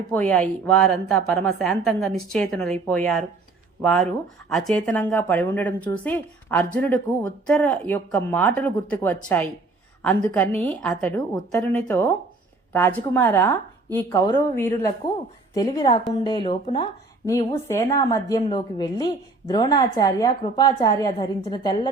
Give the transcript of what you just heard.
పోయాయి. వారంతా పరమశాంతంగా నిశ్చేతనులైపోయారు. వారు అచేతనంగా పడి ఉండడం చూసి అర్జునుడుకు ఉత్తర యొక్క మాటలు గుర్తుకు వచ్చాయి. అందుకని అతడు ఉత్తరునితో, రాజకుమారా, ఈ కౌరవ వీరులకు తెలివి రాకుండే లోపున నీవు సేనా మధ్యంలోకి వెళ్ళి ద్రోణాచార్య, కృపాచార్య ధరించిన తెల్ల